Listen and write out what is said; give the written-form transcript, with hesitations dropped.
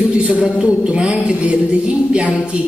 Soprattutto, ma anche degli impianti.